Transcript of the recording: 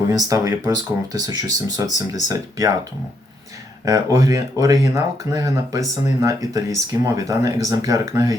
Він став єпископом в 1775-му. Оригінал книги написаний на італійській мові. Даний екземпляр книги.